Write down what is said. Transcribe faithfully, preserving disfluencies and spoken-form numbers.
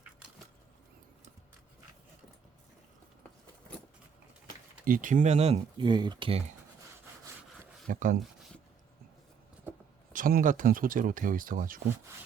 이 뒷면은 왜 이렇게 약간 천 같은 소재로 되어 있어 가지고.